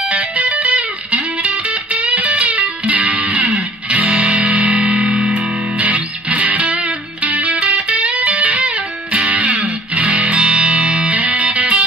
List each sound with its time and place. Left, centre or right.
0.0 s music: right
5.0 s music: right
5.3 s music: right